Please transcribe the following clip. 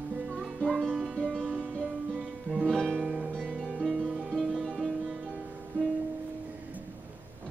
(no speech)